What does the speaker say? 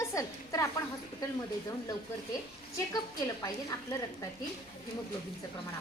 असेल तर आपण हॉस्पिटलमध्ये जाऊन लवकर ते चेकअप केलं पाहिजे. आपलं रक्तातील हिमोग्लोबिनचं प्रमाण.